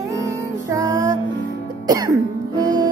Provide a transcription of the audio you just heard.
Who